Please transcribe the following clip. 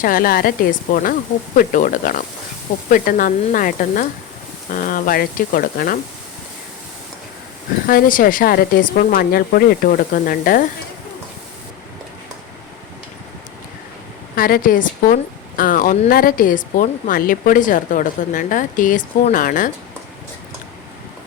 ശകലം അര ടീസ്പൂണ് ഉപ്പിട്ട് കൊടുക്കണം. ഉപ്പിട്ട് നന്നായിട്ടൊന്ന് വഴറ്റി കൊടുക്കണം. അതിനുശേഷം അര ടീസ്പൂൺ മഞ്ഞൾപ്പൊടി ഇട്ട് കൊടുക്കുന്നുണ്ട്. അര ടീസ്പൂൺ, 1.5 ടീസ്പൂൺ മല്ലിപ്പൊടി ചേർത്ത് കൊടുക്കുന്നുണ്ട്. ടീസ്പൂണാണ്.